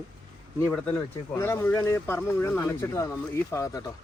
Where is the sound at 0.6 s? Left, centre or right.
Centre.